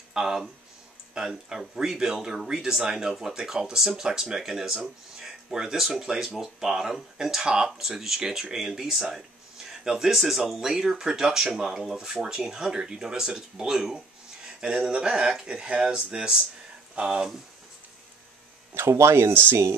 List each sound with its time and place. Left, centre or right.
0.1 s speech: centre
18.8 s speech: right